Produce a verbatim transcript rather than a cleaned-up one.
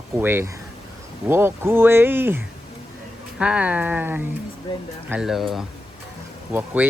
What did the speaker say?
Walkway. Walkway. Hi. Miss Brenda. Hello. Walkway.